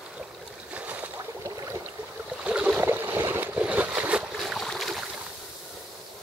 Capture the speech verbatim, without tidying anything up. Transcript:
(no speech)